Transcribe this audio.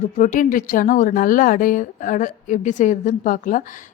ஒரு புரோட்டீன் ரிச்சான ஒரு நல்ல அடை எப்படி செய்கிறதுன்னு பார்க்கலாம்.